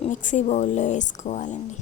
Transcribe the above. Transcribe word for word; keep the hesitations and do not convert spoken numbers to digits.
Mixie బౌల్లో వేసుకోవాలండి.